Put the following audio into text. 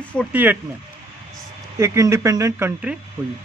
48 में एक independent country हुई।